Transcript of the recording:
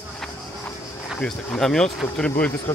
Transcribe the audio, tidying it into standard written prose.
Tu jest taki namiot, pod którym były dyskoteki.